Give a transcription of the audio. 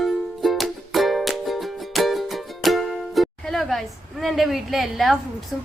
hello guys, ഇന്ന് എന്റെ വീട്ടിലെ എല്ലാ ഫ്രൂട്ട്സും